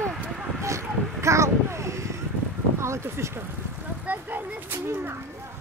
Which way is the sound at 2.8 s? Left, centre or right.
Right.